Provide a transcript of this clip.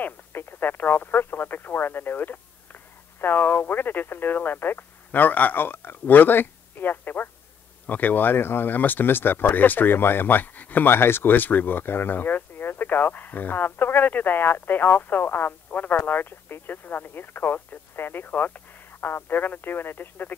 Games, because after all, the first Olympics were in the nude. So we're going to do some nude Olympics. Now, were they? Yes, they were. Okay, well, I didn't. I must have missed that part of history in my high school history book. I don't know. Years and years ago. Yeah. So we're going to do that. They also, one of our largest beaches is on the East Coast. It's Sandy Hook. They're going to do, in addition to the